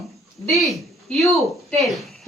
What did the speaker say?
Did you tell?